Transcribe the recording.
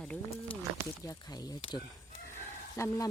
เด้อ อย่าเจ็บอย่าไข้อย่าจน ร่ำ